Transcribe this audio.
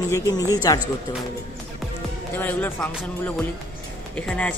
নিজেকে নিজেই চার্জ করতে পারবে। এবার এগুলোর ফাংশনগুলো বলি। এখানে আছে।